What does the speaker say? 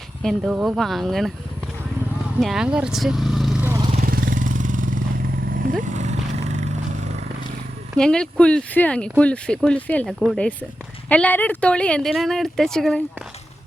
എന്തോ വാങ്ങണം. ഞാൻ കുറച്ച് ഇത് ഞങ്ങൾ കുൽഫി വാങ്ങി. കുൽഫി, കുൽഫി അല്ല, കൂടേസ്. എല്ലാവരും എടുത്തോളി. എന്തിനാണ് എടുത്ത് വെച്ചേക്കണത്?